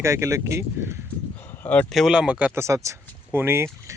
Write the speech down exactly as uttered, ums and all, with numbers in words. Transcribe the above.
काय केलं की अ, ठेवला मका तसाच. कोणी.